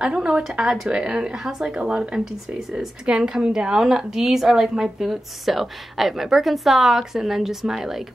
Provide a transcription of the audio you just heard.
I don't know what to add to it, and it has like a lot of empty spaces. Again, coming down, these are like my boots. So I have my Birkenstocks and then just my like